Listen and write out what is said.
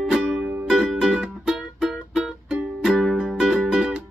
(no speech)